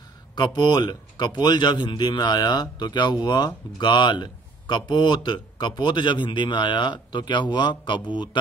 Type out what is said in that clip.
कपोल, कपोल जब हिंदी में आया तो क्या हुआ? गाल। कपोत, कपोत जब हिंदी में आया तो क्या हुआ? कबूतर।